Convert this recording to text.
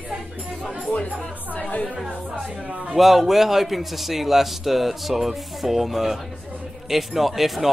From all of this, so overall? Well, we're hoping to see Leicester sort of form a, if not